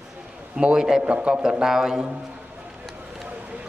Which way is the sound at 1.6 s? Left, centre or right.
Centre.